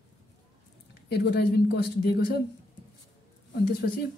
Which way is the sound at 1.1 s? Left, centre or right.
Left.